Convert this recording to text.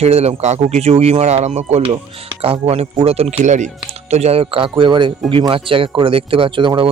ছেড়ে দিলাম। কাকু কিছু উগি মারা আরম্ভ করলো। কাকু অনেক পুরাতন খিলাড়ি। তো যাই হোক, কাকু এবারে উগি মারছে এক এক করে, দেখতে পাচ্ছ তোমরা।